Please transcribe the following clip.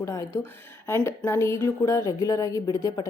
ಕೂಡ ಆಯಿತು. ಆ್ಯಂಡ್ ನಾನು ಈಗಲೂ ಕೂಡ ರೆಗ್ಯುಲರಾಗಿ ಬಿಡದೆ.